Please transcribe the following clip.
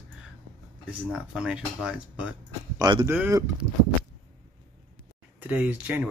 This is not financial advice, but buy the dip. Today is January.